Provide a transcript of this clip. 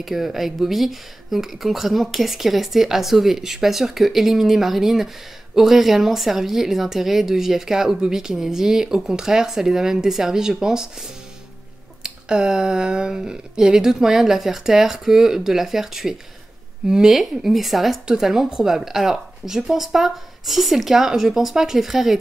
Avec Bobby. Donc concrètement, qu'est-ce qui restait à sauver? Je suis pas sûre que éliminer Marilyn aurait réellement servi les intérêts de JFK ou de Bobby Kennedy. Au contraire, ça les a même desservis, je pense. Il y avait d'autres moyens de la faire taire que de la faire tuer. Mais ça reste totalement probable. Alors, je pense pas, si c'est le cas, je pense pas que les frères aient